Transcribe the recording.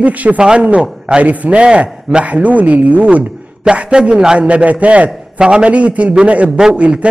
بيكشف عنه؟ عرفناه، محلول اليود. تحتاج النباتات في عملية البناء الضوئي.